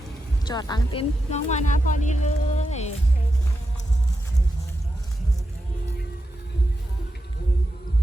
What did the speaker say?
จอดหลังเต็นท์น้องมานะพอดีเลย